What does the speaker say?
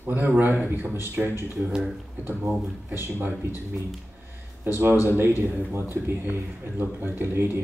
When I write, I become a stranger to her at the moment, as she might be to me. As well as a lady, I want to behave and look like the lady.